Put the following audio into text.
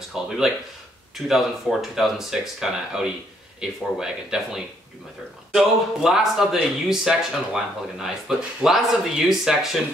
It's called maybe like 2004, 2006 kind of Audi A4 wagon. Definitely be my third one. So last of the used section, I don't know why I'm holding a knife, but last of the used section.